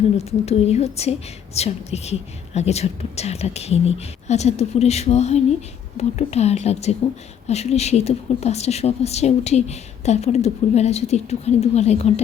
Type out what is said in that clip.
নতুন তৈরি হচ্ছে। চলো দেখি, আগে ঝটপট চাটা খেয়ে নিই। আজ আর দুপুরে শোয়া হয়নি, বড্ড টায়ার্ড লাগছে গো। আসলে সেই তো ভোর 5টা 5:15টায় উঠি, তারপরে দুপুরবেলা যদি একটুখানি 2-2.5 ঘন্টা।